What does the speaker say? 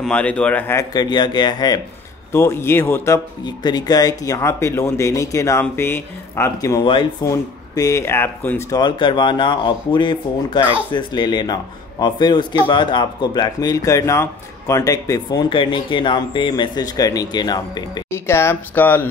हमारे द्वारा हैक कर लिया गया है। तो ये होता एक तरीका है कि यहाँ पे लोन देने के नाम पे आपके मोबाइल फ़ोन पे ऐप को इंस्टॉल करवाना और पूरे फ़ोन का एक्सेस ले लेना और फिर उसके बाद आपको ब्लैकमेल करना, कांटेक्ट पे फ़ोन करने के नाम पे, मैसेज करने के नाम पे। एक ऐप्स का।